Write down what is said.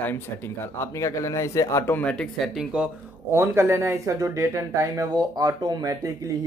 Time setting का। आपने क्या कर लेना है, इसे ऑटोमेटिक सेटिंग को ऑन कर लेना है। इसका जो date and time है वो ऑटोमेटिकली।